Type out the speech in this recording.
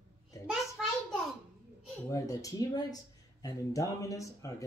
That's Where the T-Rex and Indominus are.